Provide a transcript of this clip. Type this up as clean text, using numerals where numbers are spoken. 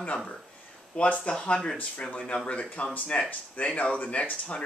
Number. What's the hundreds friendly number that comes next? They know the next hundred.